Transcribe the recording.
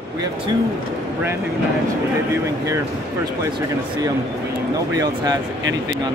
We have two brand new knives we're debuting here. First place you're gonna see them. Nobody else has anything on.